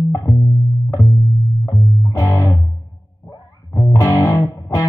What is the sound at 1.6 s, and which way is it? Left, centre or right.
Music, left.